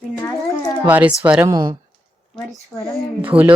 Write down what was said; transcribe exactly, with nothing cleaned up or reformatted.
విన్నారు కదా. వారి స్వరము వారి స్వరము. భూలో.